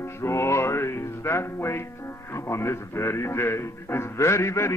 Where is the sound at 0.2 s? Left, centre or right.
Left.